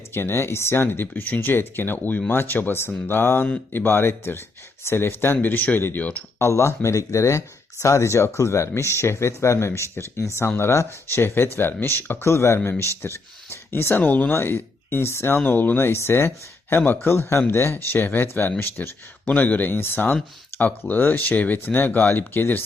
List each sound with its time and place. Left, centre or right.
0.1 s speech: left
6.4 s speech: left
12.5 s speech: left
15.4 s speech: left